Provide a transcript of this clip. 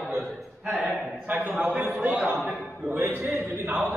রয়েছে। হ্যাঁ, একদম। একদম আপডেট করেই আপডেট হয়েছে, যদি নাও।